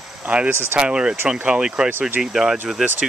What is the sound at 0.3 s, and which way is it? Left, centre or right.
Speech, centre.